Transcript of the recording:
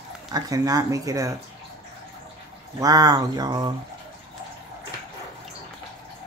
I cannot make it up. Wow, y'all.